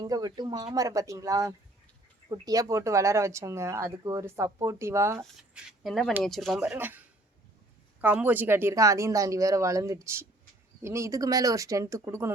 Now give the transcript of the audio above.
எங்கள் விட்டு மாமரம் பார்த்தீங்களா, குட்டியாக போட்டு வளர வச்சோங்க. அதுக்கு ஒரு சப்போர்ட்டிவாக என்ன பண்ணி வச்சுருக்கோம் பாருங்க, கம்பு வச்சு கட்டியிருக்கேன். அதையும் தாண்டி வேற வளர்ந்துடுச்சு. இன்னும் இதுக்கு மேலே ஒரு ஸ்ட்ரென்த்து கொடுக்கணும்.